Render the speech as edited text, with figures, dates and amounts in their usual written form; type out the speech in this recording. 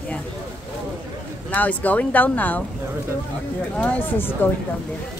Yeah. Now it's going down now. Oh, it's just going down there.